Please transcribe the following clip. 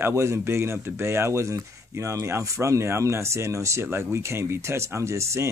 I wasn't bigging up the Bay. I wasn't, you know what I mean? I'm from there. I'm not saying no shit like we can't be touched. I'm just saying.